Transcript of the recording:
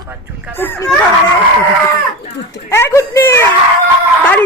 কুটনি কোথায়? এ কুটনি, বাড়ি।